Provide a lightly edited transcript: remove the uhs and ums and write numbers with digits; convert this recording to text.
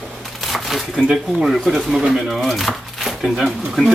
이렇게 근대국을 끓여서 먹으면은 된장, 근대.